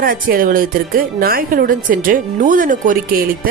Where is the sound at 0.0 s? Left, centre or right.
Right.